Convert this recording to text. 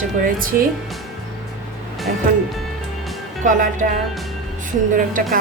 করেছি। এখন কলাটা সুন্দর একটা।